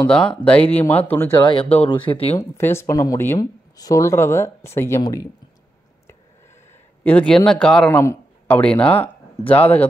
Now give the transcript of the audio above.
தான் தைரியமாக துணிச்சலாக எந்த ஒரு விஷயத்தையும் ஃபேஸ் பண்ண முடியும், சொல்கிறத செய்ய முடியும். இதுக்கு என்ன காரணம் அப்படின்னா ஜாதக.